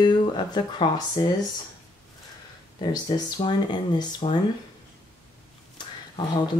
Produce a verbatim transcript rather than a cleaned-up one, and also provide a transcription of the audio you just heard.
Two of the crosses. There's this one and this one. I'll hold them.